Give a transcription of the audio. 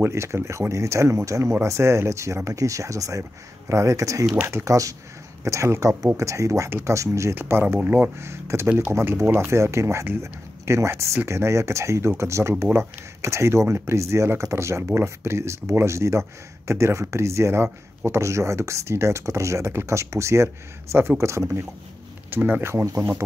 الاشكال الاخوان، يعني تعلموا تعلموا، راه ساهل هادشي، راه ما كاينش شي حاجة صعيبة، راه غير كتحيد واحد ال cache، كتحل ال capot، كتحيد واحد ال cache من جهة ال parabole اللور، كتبان لكم هاد البوله فيها كاين واحد السلك هنايا، كتحيدوه، كتجر البوله، كتحيدوها من ال prise ديالها، كترجع البوله في ال prise، البوله جديدة كديرها في ال prise ديالها، وترجعوا هذوك الستينات، وكترجع داك ال cache poussière، صافي وكتخدم لكم. نتمنى الاخوان نكون ما.